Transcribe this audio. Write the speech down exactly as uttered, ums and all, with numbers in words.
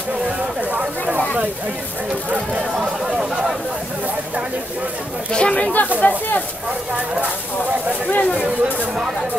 كم عندك باسل؟ وين؟